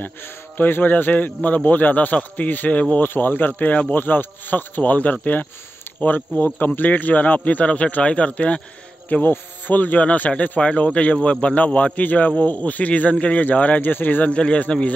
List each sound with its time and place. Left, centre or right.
0.6 s a man's voice: left
3.0 s a man's voice: left
9.2 s a man's voice: left
14.3 s speech: left